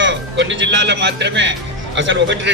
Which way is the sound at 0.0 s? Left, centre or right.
Right.